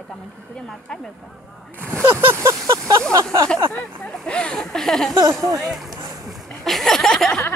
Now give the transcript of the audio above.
Tá muito inclinado. Ai, meu pai.